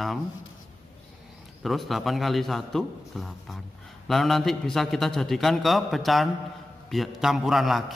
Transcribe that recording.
Terus 8 kali 1, 8. Lalu nanti bisa kita jadikan ke pecahan campuran lagi.